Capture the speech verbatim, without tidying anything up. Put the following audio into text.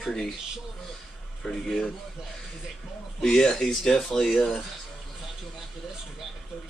Pretty, pretty good. But yeah, he's definitely uh,